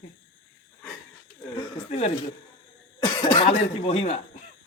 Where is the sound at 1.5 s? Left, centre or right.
Left.